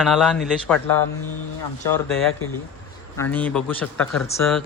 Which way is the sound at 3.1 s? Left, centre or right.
Centre.